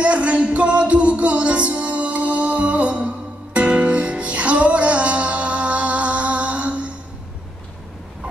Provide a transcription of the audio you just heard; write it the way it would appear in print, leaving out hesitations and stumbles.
Arrancó tu corazón y ahora.